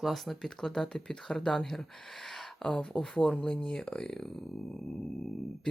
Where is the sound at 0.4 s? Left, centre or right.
Centre.